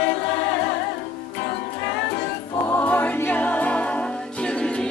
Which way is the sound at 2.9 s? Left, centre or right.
Left.